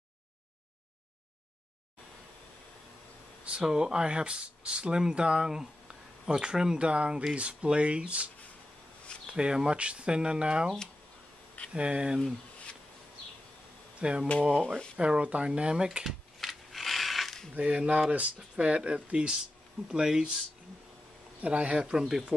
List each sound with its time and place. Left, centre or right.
3.6 s speech: centre
9.3 s speech: centre
11.7 s speech: right
14.0 s speech: centre
16.3 s a sound: centre
17.6 s speech: right
21.4 s speech: right
21.7 s speech: centre